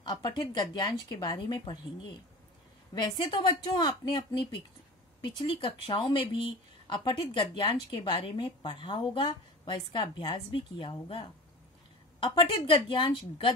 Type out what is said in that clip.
अपठित गद्यांश के बारे में पढ़ेंगे। वैसे तो बच्चों आपने अपनी पिछली कक्षाओं में भी अपठित गद्यांश के बारे में पढ़ा होगा व इसका अभ्यास भी किया होगा। अपठित गद्यांश।